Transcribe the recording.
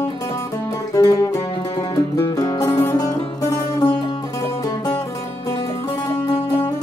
(no speech)